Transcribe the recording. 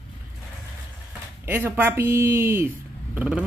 Eso, papis.